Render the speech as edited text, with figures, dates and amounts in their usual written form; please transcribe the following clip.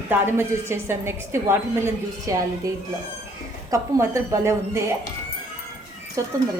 దానిమ్మ జ్యూస్ చేస్తాను. Next water melon juice చేయాలి. దీంట్లో కప్పు మాత్రం భలే ఉంది. సో తొందరగా.